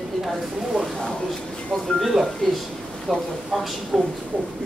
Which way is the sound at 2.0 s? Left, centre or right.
Centre.